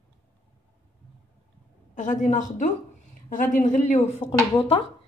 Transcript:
غادي ناخذوه، غادي نغليوه فوق البوطه.